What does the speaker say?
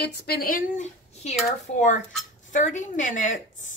It's been in here for 30 minutes.